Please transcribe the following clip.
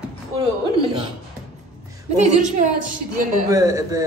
والملح. ما تيديروش فيها هذا الشيء ديال.